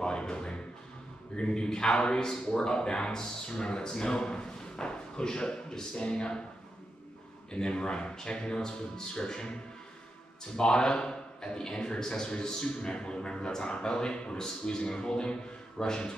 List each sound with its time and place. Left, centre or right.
0.0 s music: left
1.3 s speech: left
7.5 s speech: left
10.5 s speech: centre